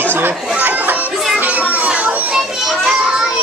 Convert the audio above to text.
Here.